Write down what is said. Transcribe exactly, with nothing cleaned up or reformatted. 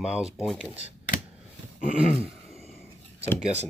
Miles Boykins. So I'm guessing.